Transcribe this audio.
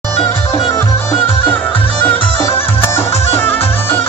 (no speech)